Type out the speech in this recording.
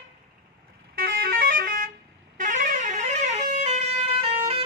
(no speech)